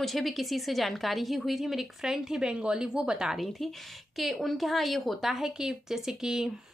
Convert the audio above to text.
मुझे भी किसी से जानकारी ही हुई थी, मेरी एक फ्रेंड थी बंगाली, वो बता रही थी कि उनके यहाँ ये होता है कि जैसे कि।